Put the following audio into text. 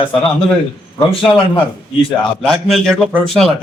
చేస్తారు. అందరూ ప్రొఫెషనల్ అంటున్నారు. ఈ బ్లాక్ మెయిల్ చేయడంలో ప్రొఫెషనల్.